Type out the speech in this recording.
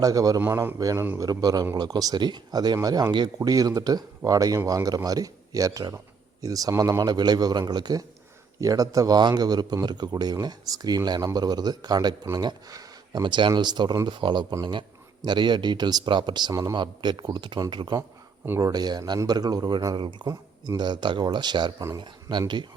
வாடகை வருமானம் வேணும்னு விரும்புகிறவங்களுக்கும் சரி, அதே மாதிரி அங்கேயே குடியிருந்துட்டு வாடகையும் வாங்குகிற மாதிரி ஏற்ற இடம். இது சம்மந்தமான விலை விவரங்களுக்கு இடத்த வாங்க விருப்பம் இருக்கக்கூடியவங்க ஸ்க்ரீனில் நம்பர் வருது, காண்டாக்ட் பண்ணுங்கள். நம்ம சேனல்ஸ் தொடர்ந்து ஃபாலோ பண்ணுங்கள். நிறைய டீட்டெயில்ஸ் ப்ராப்பர்ட்டி சம்மந்தமாக அப்டேட் கொடுத்துட்டு வந்துருக்கோம். உங்களுடைய நண்பர்கள் உறவினர்களுக்கும் இந்த தகவலை ஷேர் பண்ணுங்கள். நன்றி.